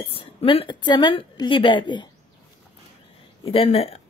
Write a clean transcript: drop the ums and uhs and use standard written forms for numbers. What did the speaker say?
من الثمن اللي باع به. إذا.